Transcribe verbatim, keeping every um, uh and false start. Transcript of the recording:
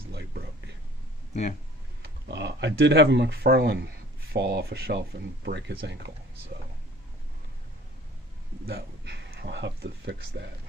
Leg broke. Yeah. Uh, I did have a McFarlane fall off a shelf and break his ankle, so that I'll have to fix that.